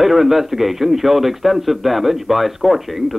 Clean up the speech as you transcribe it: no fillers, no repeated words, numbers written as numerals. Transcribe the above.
Later investigation showed extensive damage by scorching to